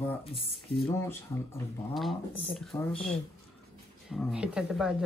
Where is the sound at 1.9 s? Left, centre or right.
Centre.